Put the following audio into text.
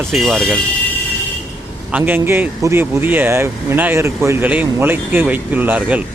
செய்வார்கள். அங்கங்கே புதிய புதிய விநாயகர் கோயில்களை முளைக்க வைத்துள்ளார்கள்.